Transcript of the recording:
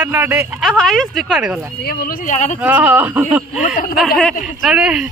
ᱱᱚᱰᱮ, ଆୟୁଷ କୁଆଡ଼େ ଗଲା? ସିଏ ବୁଲୁଛି, ଜାଗା ଦେଖୁଛି। ଓହୋ। ᱱᱚᱰᱮ।